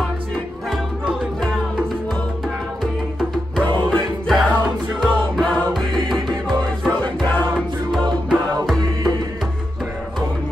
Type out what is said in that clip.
Arctic realm, rolling down to old Maui. Rolling down to old Maui, me boys, rolling down to old Maui. Where home.